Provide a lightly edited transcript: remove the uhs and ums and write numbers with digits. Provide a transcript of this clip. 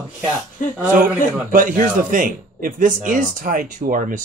Yeah. So, but here's the thing. If this is tied to our